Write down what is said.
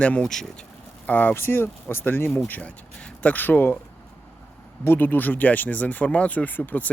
Не мовчить. А всі остальні мовчать. Так що буду дуже вдячний за інформацію всю про це.